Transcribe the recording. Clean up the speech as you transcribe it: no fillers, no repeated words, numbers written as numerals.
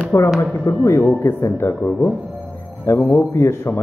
এরপর আমরা কি করব, এই ওকে সেন্টার করব এবং ওপি এর সমান।